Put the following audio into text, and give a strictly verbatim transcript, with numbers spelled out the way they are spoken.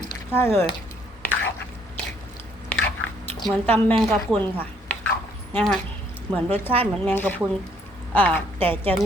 ใช่เลย เหมือนตำแมงกะพรุนค่ะ นะคะเหมือนรสชาติเหมือนแมงกะพรุนอ่าแต่จะ